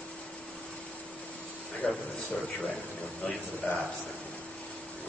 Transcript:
I go up to the search, right? You have millions of apps that can